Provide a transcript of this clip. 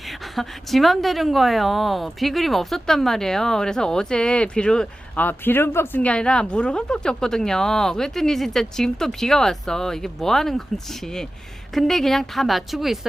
지 맘대로인 거예요. 비그림 없었단 말이에요. 그래서 어제 비를 흠뻑 준 게 아니라 물을 흠뻑 줬거든요. 그랬더니 진짜 지금 또 비가 왔어. 이게 뭐 하는 건지. 근데 그냥 다 맞추고 있어요.